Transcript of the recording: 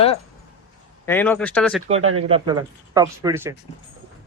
या Innova क्रिस्टाला seat cover टाकायचे आपल्याला टॉप स्पीडचे.